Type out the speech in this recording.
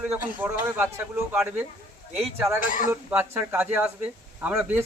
যখন বড় হবে বাচ্চাগুলোও বাড়বে, এই চারা গাছগুলো বাচ্চার কাজে আসবে। আমরা বেশ।